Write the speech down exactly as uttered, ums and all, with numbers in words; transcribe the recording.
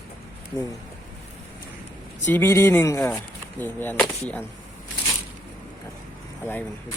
หนึ่ง C B D หนึ่งเออ นี่มีอันสี่อัน อะไรมัน